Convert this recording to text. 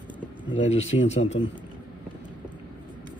Or was I just seeing something?